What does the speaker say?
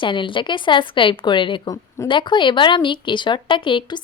চ্যানেলটাকে সাবস্ক্রাইব করে রেখো। দেখো, এবার আমি কেশরটাকে একটু